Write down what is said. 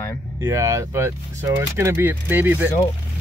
Yeah, but so it's gonna be maybe a bit. So.